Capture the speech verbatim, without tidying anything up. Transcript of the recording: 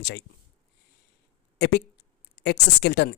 Epic X skeleton.